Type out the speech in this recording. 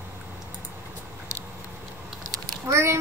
We're going to